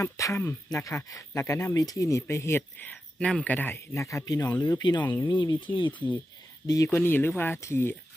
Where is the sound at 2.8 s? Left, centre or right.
Centre.